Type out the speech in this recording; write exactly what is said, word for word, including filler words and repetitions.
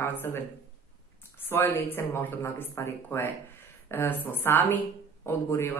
Svoje lice, možda mnoge stvari koje e, smo sami odgurivali.